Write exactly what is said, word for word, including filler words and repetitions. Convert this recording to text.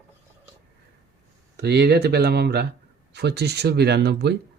তো এই এরিয়াতে পেলাম আমরা পঁচিশশো বিরানব্বই।